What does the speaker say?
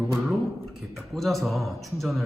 이걸로 이렇게 딱 꽂아서 충전을.